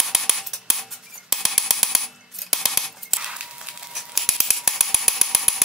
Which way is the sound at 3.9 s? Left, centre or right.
Centre.